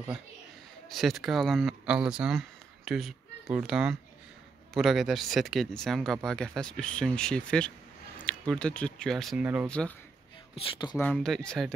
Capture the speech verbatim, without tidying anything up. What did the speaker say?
Setka alan alacağam. Düz buradan bura qədər setka eləyəcəm. Qabağa qəfəs, üstün şifer. Burada cüt göyərsinlər olacaq. Uçurtduqlarımı da içəridə.